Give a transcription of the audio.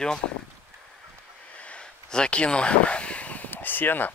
Идем. Закину сено.